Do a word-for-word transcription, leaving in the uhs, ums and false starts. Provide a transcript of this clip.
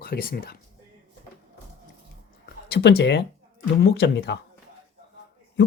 하겠습니다. 첫 번째, 눈목자입니다.